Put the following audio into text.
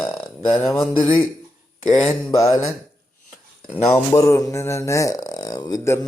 ധനമന്ത്രി KN ബാലൻ November 1-ന് തന്നെ വിതരണം.